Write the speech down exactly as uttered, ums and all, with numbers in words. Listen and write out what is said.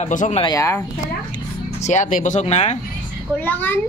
Busog na kaya? Si ate, busog na? Kulangan.